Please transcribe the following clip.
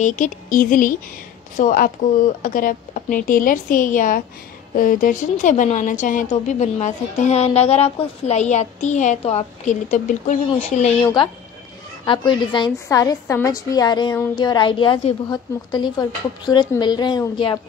Make it easily. So आपको अगर आप अपने टेलर से या दर्जन से बनवाना चाहें तो भी बनवा सकते हैं। एंड अगर आपको सिलाई आती है तो आपके लिए तो बिल्कुल भी मुश्किल नहीं होगा। आपको ये डिज़ाइन सारे समझ भी आ रहे होंगे और आइडियाज़ भी बहुत मुख्तलिफ़ और ख़ूबसूरत मिल रहे होंगे आपको।